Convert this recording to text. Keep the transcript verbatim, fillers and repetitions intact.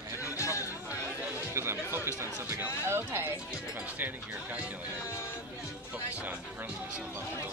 I have no trouble because I'm focused on something else. Okay. If I'm standing here cocktailing, I just focus on curling myself up.